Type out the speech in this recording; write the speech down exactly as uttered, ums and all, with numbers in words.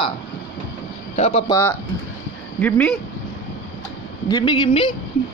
Papa, give me, give me, give me.